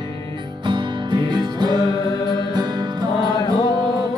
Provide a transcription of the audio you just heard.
His word my hope.